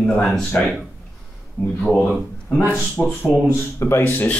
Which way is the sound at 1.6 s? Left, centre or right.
Centre.